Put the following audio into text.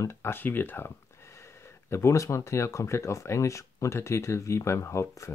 Und archiviert haben. Bonusmaterial komplett auf Englisch, Untertitel wie beim Hauptfilm.